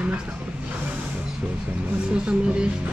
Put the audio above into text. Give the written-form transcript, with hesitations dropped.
ました。ごちそうさまでした。